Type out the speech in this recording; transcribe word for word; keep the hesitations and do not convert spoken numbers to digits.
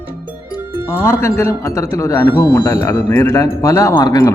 ആർക്കെങ്കിലും അത്തരത്തിലൊരു അനുഭവം ഉണ്ടായാൽ അത് നേരിടാൻ പല മാർഗങ്ങളുണ്ട്.